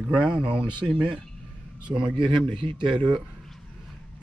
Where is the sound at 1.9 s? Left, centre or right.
Right.